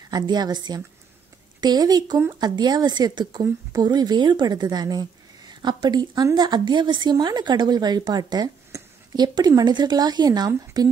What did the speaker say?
அத்தியாவசியம். தேவைக்கும் அத்தியாவசியத்துக்கும் பொருள் வேறுபடுது தானே. அப்படி அந்த அத்தியாவசியமான கடவுள் வழிபாட்டை எப்படி மனிதர்களாகிய நாம்